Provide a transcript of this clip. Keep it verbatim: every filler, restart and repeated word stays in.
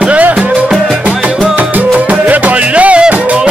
Eh.